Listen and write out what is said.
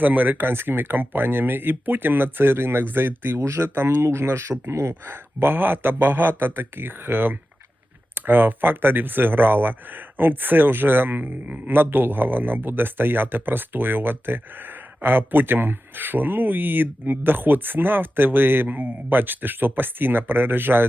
З американськими компаніями, і потім на цей ринок зайти, вже там нужно, щоб, ну, багато-багато таких факторів зіграло. Ну, це вже надовго вона буде стояти, простоювати. А потім що? Ну і доход з нафти, ви бачите, що постійно проріжають.